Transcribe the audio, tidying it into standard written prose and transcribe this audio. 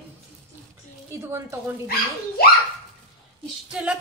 ಇದು ಒಂದು ತೊಗೊಂಡಿದ್ದೀನಿ. ಇಷ್ಟೆಲ್ಲ.